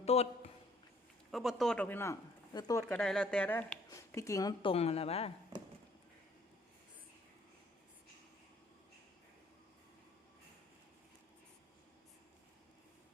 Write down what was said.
โตด ก็บ่โตดดอกพี่น้องเออโตดก็ได้แล้วแต่เด้อที่จริงมันตรงนั่นล่ะบ้า